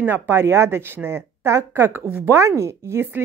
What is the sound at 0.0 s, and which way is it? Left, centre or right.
Speech, right.